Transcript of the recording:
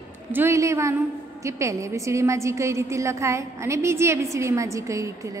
જોઈ લેવાનું કે પહેલી એબીસીડીમાં જી કઈ રીતે લખાય અને બીજી એબીસીડીમાં જી કઈ રીતે.